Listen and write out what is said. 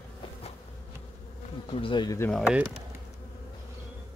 Le colza il est démarré.